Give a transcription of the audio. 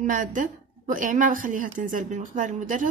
المادة، يعني ما بخليها تنزل بالمخبار المدرج.